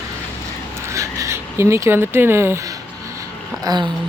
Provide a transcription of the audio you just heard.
இன்றைக்கி வந்துட்டு.